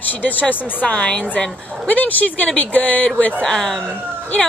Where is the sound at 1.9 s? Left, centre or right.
Left.